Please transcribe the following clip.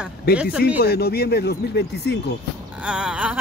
25 de noviembre del 2025. Ajá.